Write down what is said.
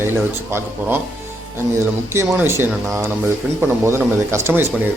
கையில் வச்சு பார்க்க போகிறோம். அண்ட் இதில் முக்கியமான விஷயம் என்னென்னா, நம்ம இதை பிரிண்ட் பண்ணும்போது நம்ம இதை கஸ்டமைஸ் பண்ணியிருக்கோம்.